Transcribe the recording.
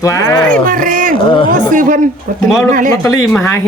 ลอตเตอรี่มาแรง โอ้ ซื้อเพิ่น ลอตเตอรี่มาแรง ลอตเตอรี่มหาเ